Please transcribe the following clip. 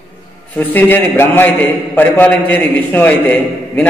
సృష్టించేది బ్రహ్మ అయితే, పరిపాలించేది విష్ణువు అయితే,